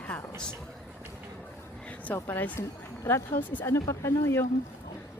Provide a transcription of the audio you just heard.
House. So, para Rathaus is ano pa, ano yung